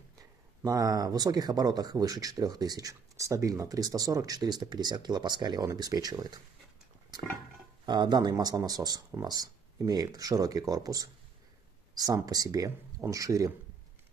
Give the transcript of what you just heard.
На высоких оборотах выше 4000 стабильно 340-450 килопаскалей он обеспечивает. Данный маслонасос у нас имеет широкий корпус. Сам по себе он шире.